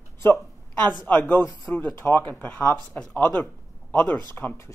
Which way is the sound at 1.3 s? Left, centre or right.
Left.